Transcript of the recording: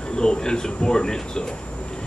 A little insubordinate, so.